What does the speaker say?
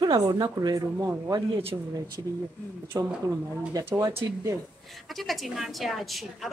Tulaba olunaku lwe lumu olwo waliyo ekivvulu ekiriyo eky'omukulu Mayinja, tewatidde? Ate kati nga ntyaki?